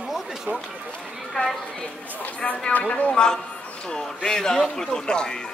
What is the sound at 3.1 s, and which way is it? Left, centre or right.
A man's voice, centre.